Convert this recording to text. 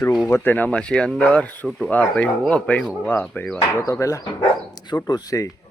હોતે આમાં છે અંદર છૂટું. આ ભાઈ હું, ઓ ભાઈ હું, વાહ ભાઈ વાહ, જો તો પેલા છૂટું જ છે.